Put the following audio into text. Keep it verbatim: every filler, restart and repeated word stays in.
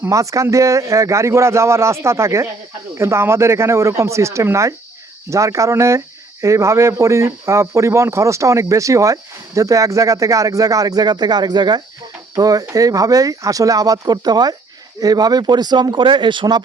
মাঝখান দিয়ে আহ, গাড়ি ঘোড়া যাওয়ার রাস্তা থাকে, কিন্তু আমাদের এখানে ওরকম সিস্টেম নাই, যার কারণে এইভাবে পরি আহ, পরিবহন খরচটা অনেক বেশি হয়, যেহেতু এক জায়গা থেকে আরেক জায়গা, আরেক জায়গা থেকে আরেক জায়গায়। তো এইভাবেই আসলে আবাদ করতে হয়, এইভাবেই পরিশ্রম করে এই সোনা।